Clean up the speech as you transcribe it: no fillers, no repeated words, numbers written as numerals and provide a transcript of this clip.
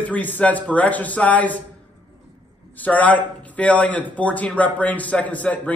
3 sets per exercise. Start out failing at the 14 rep range, second set, bring